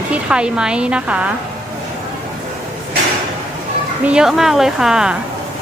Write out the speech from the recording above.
ที่ไทยไหมนะคะ มีเยอะมากเลยค่ะ